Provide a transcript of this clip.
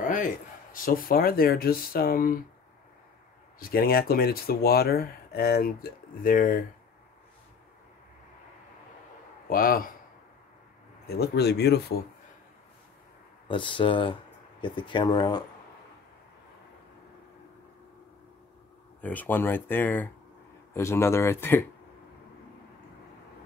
All right, so far they're just getting acclimated to the water, and they're, wow, they look really beautiful. Let's get the camera out. There's one right there. There's another right there.